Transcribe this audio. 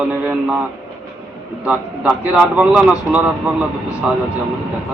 নেবেন না ডাকের আট বাংলা না সোলার আট বাংলা, দুটো সাজ আছে আপনাকে দেখা।